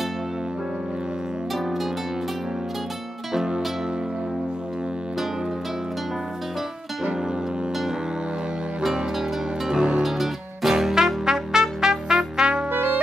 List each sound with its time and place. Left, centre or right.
3.3 s music: centre
9.7 s music: centre
10.0 s trumpet: centre
12.7 s music: right